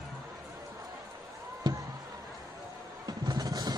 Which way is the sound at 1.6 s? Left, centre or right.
Right.